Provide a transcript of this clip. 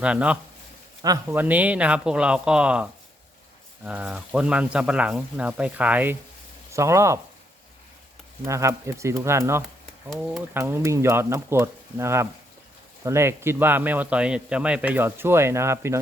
ท่านเนาะ อ่ะวันนี้นะครับพวกเราก็ คนมันสำปะหลังนะไปขาย สองรอบ นะครับ FC ทุกท่านเนาะโอ้ทั้งวิ่งหยอดน้ำกรดนะครับ ตอนแรกคิดว่าแม่มาต่อยจะไม่ไปหยอดช่วยนะครับพี่น้อง